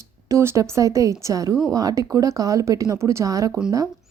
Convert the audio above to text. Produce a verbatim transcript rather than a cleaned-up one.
Two steps అయితే ఇచ్చారు. వాటికి కూడా కాలు పెట్టినప్పుడు జారకుండా.